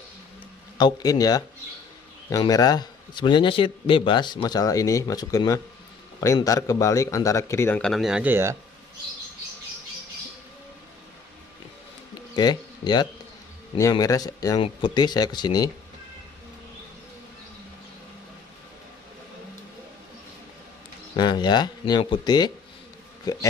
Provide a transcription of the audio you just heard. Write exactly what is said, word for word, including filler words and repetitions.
Aux in ya. Yang merah sebenarnya sih bebas masalah ini masukin mah. Paling ntar kebalik antara kiri dan kanannya aja ya. Oke, lihat. Ini yang merah, yang putih saya ke sini. Nah ya, ini yang putih ke